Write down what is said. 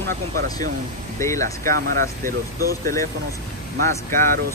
Una comparación de las cámaras de los dos teléfonos más caros.